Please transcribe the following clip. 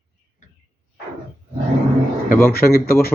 এবং সংক্ষিপ্ত প্রশ্ন।